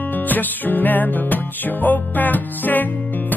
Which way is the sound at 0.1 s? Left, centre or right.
Left.